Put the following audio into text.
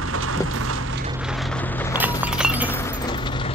(no speech)